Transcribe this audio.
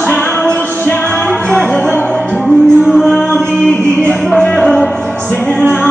Shine, we'll shine together. Ooh, I'll be here forever. Said.